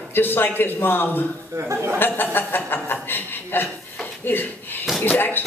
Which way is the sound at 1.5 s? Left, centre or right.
Right.